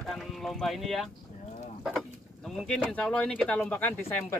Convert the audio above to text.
Kan lomba ini ya. Nah, mungkin insya Allah ini kita lombakan Desember.